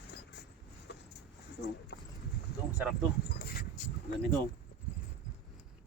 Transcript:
Ito, masarap to. Ganito.